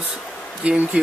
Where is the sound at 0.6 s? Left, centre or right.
Right.